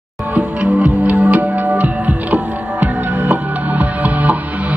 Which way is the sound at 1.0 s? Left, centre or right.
Right.